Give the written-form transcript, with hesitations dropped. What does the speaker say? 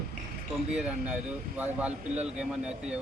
పంపించరు అన్నారు. వాళ్ళ పిల్లలకి ఏమన్నా అయితే.